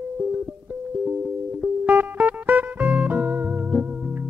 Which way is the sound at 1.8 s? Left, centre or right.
Right.